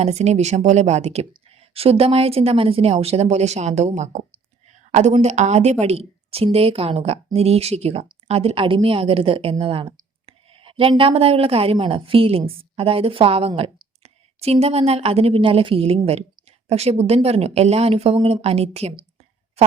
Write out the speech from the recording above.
മനസ്സിനെ വിഷം പോലെ ബാധിക്കും. ശുദ്ധമായ ചിന്ത മനസ്സിനെ ഔഷധം പോലെ ശാന്തവുമാക്കും. അതുകൊണ്ട് ആദ്യ പടി ചിന്തയെ കാണുക, നിരീക്ഷിക്കുക, അതിൽ അടിമയാകരുത് എന്നതാണ്. രണ്ടാമതായുള്ള കാര്യമാണ് ഫീലിങ്സ്, അതായത് ഭാവങ്ങൾ. ചിന്ത വന്നാൽ അതിനു പിന്നാലെ ഫീലിംഗ് വരും. പക്ഷെ ബുദ്ധൻ പറഞ്ഞു, എല്ലാ അനുഭവങ്ങളും അനിത്യം.